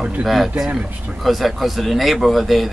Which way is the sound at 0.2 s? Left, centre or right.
Centre.